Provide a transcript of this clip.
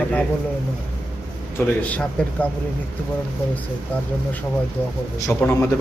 না বললেই নয়, চলে গেছে। সাপের কামড়ে মৃত্যুবরণ করেছে, তার জন্য সবাই দোয়া করবে। স্বপন আমাদের।